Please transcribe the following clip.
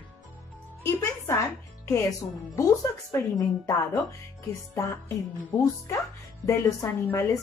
Y pensar que es un buzo experimentado que está en busca de los animales.